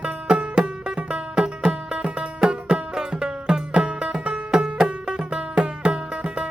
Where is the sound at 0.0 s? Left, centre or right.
Right.